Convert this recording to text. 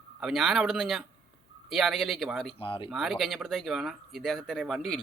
അപ്പം ഞാൻ അവിടെ നിന്ന് ഈ ആനയിലേക്ക് മാറി. മാറി കഴിഞ്ഞപ്പോഴത്തേക്ക് വേണം ഇദ്ദേഹത്തിനെ വണ്ടി.